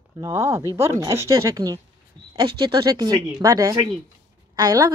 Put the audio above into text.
No, výborně, ještě řekni. Ještě to řekni. Sedni. Bade. Sedni. I love.